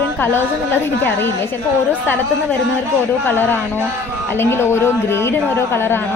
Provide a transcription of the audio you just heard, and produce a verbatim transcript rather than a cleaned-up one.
Colours എന്നുള്ളത് എനിക്കറിയില്ല. ചിലപ്പോൾ ഓരോ സ്ഥലത്തുനിന്ന് വരുന്നവർക്ക് ഓരോ കളറാണോ, അല്ലെങ്കിൽ ഓരോ ഗ്രേഡിന് ഓരോ കളറാണോ.